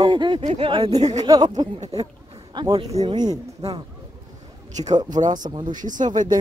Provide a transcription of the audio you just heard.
Vai de capul meu. M-au chinuit, da. Și că vrea să mă duc și să vedem.